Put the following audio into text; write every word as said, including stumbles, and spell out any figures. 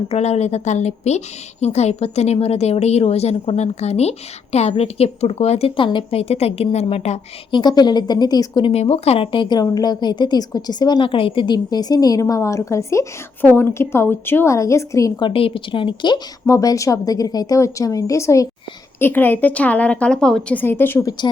Control అవ్వలేదు తలనొప్పి, ఇంకా అయిపోతేనేమో దేవుడు ఈ రోజు అనుకున్నాను. కానీ ట్యాబ్లెట్కి ఎప్పుడుకో అది తలనొప్పి అయితే తగ్గిందనమాట. ఇంకా పిల్లలిద్దరిని తీసుకుని మేము కరాటే గ్రౌండ్లోకి అయితే తీసుకొచ్చేసి వాళ్ళని అక్కడైతే దింపేసి నేను మా వారు కలిసి ఫోన్కి పౌచ్ అలాగే స్క్రీన్ కార్డు వేయించడానికి మొబైల్ షాప్ దగ్గరికి అయితే వచ్చామండి. సో ఇక్కడైతే చాలా రకాల పౌచెస్ అయితే చూపించారు.